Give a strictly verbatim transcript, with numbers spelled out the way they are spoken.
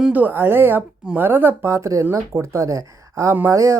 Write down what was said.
ಒಂದು ಹಳೆಯ ಮರದ ಪಾತ್ರೆಯನ್ನು ಕೊಡ್ತಾನೆ. ಆ ಮಳೆಯ.